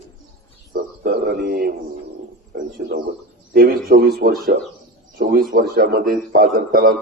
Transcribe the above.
70 आणि 80, 90, 23-24 वर्ष, 24 वर्षामध्ये पाझर तलाव.